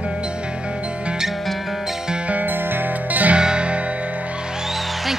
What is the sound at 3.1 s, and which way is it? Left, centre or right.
Music, right.